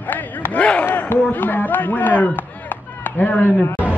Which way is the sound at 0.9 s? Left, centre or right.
Left.